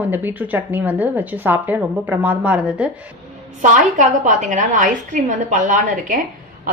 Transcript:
இந்த பீட்ரூட் சட்னி வந்து வச்சு சாப்பிட்டேன், ரொம்ப பிரமாதமாக இருந்தது. சாய்க்காக பார்த்தீங்கன்னா நான் ஐஸ்கிரீம் வந்து பண்ணலான்னு இருக்கேன்.